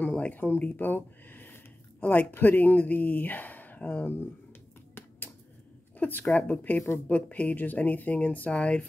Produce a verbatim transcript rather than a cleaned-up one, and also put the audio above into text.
Like Home Depot. I like putting the, um, put scrapbook paper, book pages, anything inside.